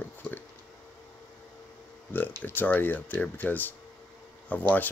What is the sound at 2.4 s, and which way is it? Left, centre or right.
Speech, left.